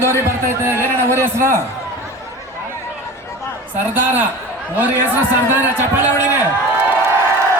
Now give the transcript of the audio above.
ಹೋರಿ ಬರ್ತೈತೆ. ಏನಣ್ಣ ಹೋರಿ ಹೆಸರು? ಸರ್ದಾರ. ಹೋರಿ ಹೆಸರು ಸರ್ದಾರ. ಚಪ್ಪಾಳೆ ಹೊಡೀರಿ.